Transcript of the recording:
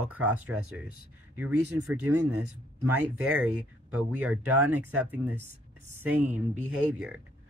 Crossdressers. Your reason for doing this might vary, but we are done accepting this sane behavior.